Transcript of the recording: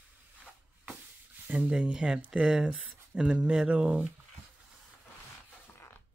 And then you have this in the middle.